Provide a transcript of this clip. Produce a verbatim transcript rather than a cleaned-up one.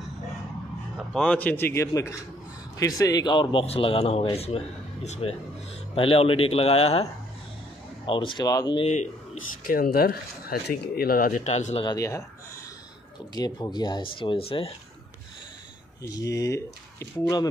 पाँच इंची गैप में फिर से एक और बॉक्स लगाना होगा इसमें। इसमें पहले ऑलरेडी एक लगाया है और उसके बाद में इसके अंदर I think ये लगा दिया, टाइल्स लगा दिया है, तो गैप हो गया है इसकी वजह से। ये, ये पूरा मैं।